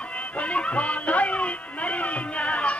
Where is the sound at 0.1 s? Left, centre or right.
Left.